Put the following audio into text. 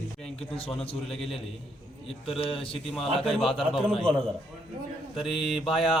बँकेतून सोनं चोरीला गेलेले. एकतर शेतीमालाला काही बाजारभाव नाही, तरी बाया.